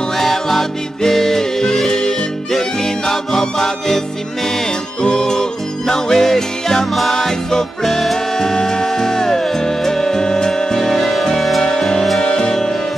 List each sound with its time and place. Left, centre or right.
0.2 s music: centre
5.0 s music: centre
12.2 s music: centre